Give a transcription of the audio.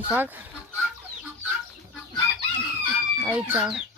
Fac. Aici.